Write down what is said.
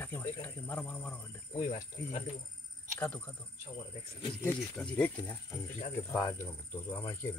টাকে মাছটা, টাকে মারো মারো মারো। কই মাছটা? কাদো কাদো। সবার দেখছি। দেখছি না আমি বাদ দিলাম তো আমার কি।